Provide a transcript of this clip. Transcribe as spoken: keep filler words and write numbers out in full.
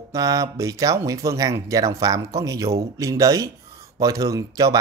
Bị cáo Nguyễn Phương Hằng và đồng phạm có nghĩa vụ liên đới bồi thường cho bà.